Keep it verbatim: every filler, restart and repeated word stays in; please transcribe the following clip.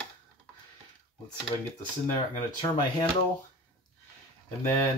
Let's see if I can get this in there. I'm gonna turn my handle, and then